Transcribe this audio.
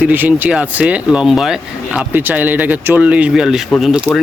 30 ইঞ্চি আছে লম্বায়, আপনি চাইলে এটাকে 40-42 পর্যন্ত করে।